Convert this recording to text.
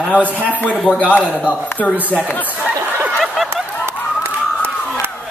And I was halfway to Borgata in about 30 seconds.